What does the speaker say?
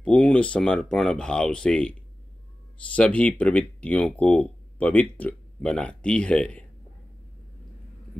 पूर्ण समर्पण भाव से सभी प्रवृत्तियों को पवित्र बनाती है।